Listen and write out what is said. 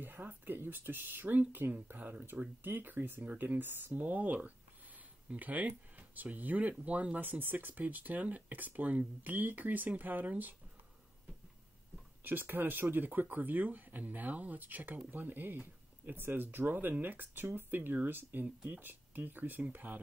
We have to get used to shrinking patterns or decreasing or getting smaller. Okay, so Unit 1, Lesson 6, page 10, exploring decreasing patterns. Just kind of showed you the quick review, and now let's check out 1A. It says, draw the next two figures in each decreasing pattern.